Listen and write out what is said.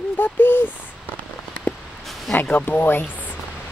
Puppies. I go, boys.